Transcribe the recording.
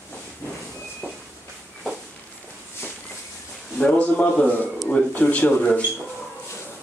There was a mother with two children.